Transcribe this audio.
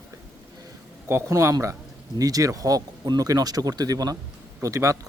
কখনো আমরা নিজের হক অন্যকে নষ্ট করতে দেব না, প্রতিবাদ।